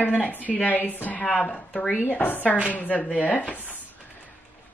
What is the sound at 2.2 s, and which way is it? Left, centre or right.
Speech, left.